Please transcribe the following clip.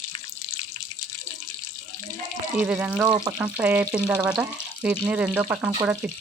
ఈ విధంగా ఓ పక్కన ఫ్రై అయిపోయిన తర్వాత వీటిని రెండో పక్కన కూడా తిప్పి.